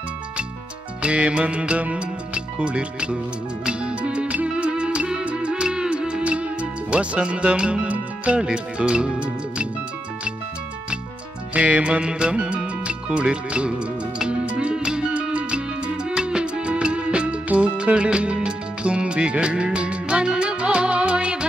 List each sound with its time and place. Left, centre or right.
1.0 s speech: right
3.6 s music: right
8.4 s speech: right
11.5 s speech: right
14.4 s music: right